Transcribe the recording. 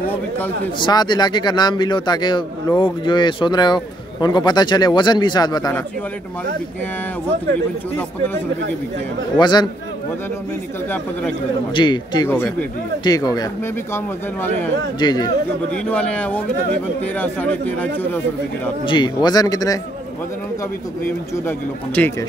वो भी कल से। साथ इलाके का नाम भी लो ताकि लोग जो है सुन रहे हो उनको पता चले, वज़न भी साथ बताना। कराची वाले टमाटर बिके हैं वो तकरीबन 1400-1500 रुपए के बिके हैं। वज़न? वजन उनमें निकलता है 15 किलो टमाटर। जी ठीक हो गया, ठीक हो गया। उसमें भी कम वजन वाले हैं। जी जी। जो बदीन वाले हैं वो भी तकरीबन 13, 13.5, 1400 रुपए के रात। जी वज़न कितने? वजन उनका भी तकरीबन 14 किलो। ठीक है।